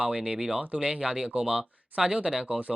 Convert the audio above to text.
ပါဝင်နေပြီးတော့သူလည်းရာသီအကုန်မှာစာချုပ်သက်တမ်းကုန်ဆုံ